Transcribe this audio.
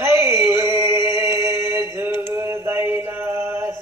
है झुक्दैन।